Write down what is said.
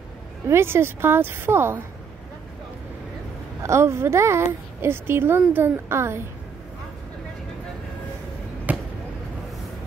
This is part 4. Over there is the London Eye.